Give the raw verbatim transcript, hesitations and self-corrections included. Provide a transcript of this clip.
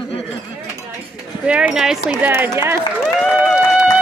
Very nicely done. Yes.